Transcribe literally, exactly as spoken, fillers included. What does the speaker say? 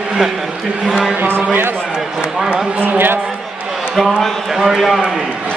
fifty-nine pound weight class for Marshall Mohawk, John Mariani.